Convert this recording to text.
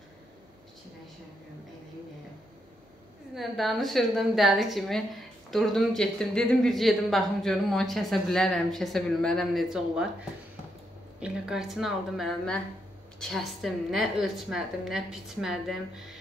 Fikirləşirəm, eləyim. Sizlə danışırdım dəli kimi. Durdum, getdim. Dedim bir gedim baxım görüm onu kəsə bilərəm, kəsə bilmərəm, necə olar. Elə qayçını aldım əlimə, kəsdim. Nə ölçmədim, nə biçmədim.